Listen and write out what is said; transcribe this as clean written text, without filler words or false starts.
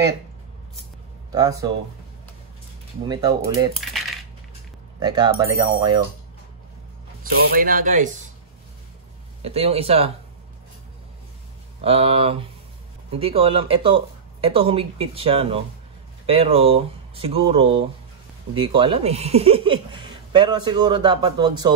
Kaso, bumitaw ulit. Teka, balikan ko kayo. So, okay na guys. Ito yung isa. Hindi ko alam. Ito humigpit siya, no? Pero, siguro, hindi ko alam eh. Pero siguro dapat wag.